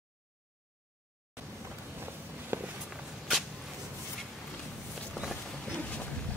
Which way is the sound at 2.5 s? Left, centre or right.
Right.